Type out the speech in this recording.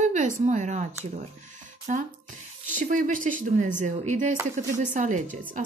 Iubesc, măi, racilor. Da? Și vă iubește și Dumnezeu. Ideea este că trebuie să alegeți.